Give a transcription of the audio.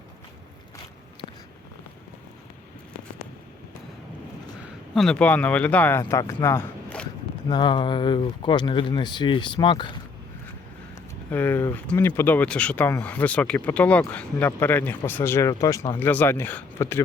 Ну, непогано виглядає так, на кожній людини свій смак. Мені подобається, що там високий потолок для передніх пасажирів точно, для задніх потрібно.